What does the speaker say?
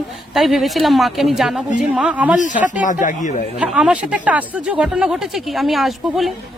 তাই ভেবেছিলাম মাকে আমি জানাবো যে মা আমার সাথে জাগিয়ে দেয়, হ্যাঁ, আমার সাথে একটা আশ্চর্য ঘটনা ঘটেছে, কি আমি আসবো বলে।